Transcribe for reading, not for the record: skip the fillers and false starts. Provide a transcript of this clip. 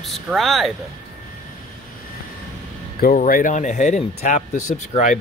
Subscribe. Go right on ahead and tap the subscribe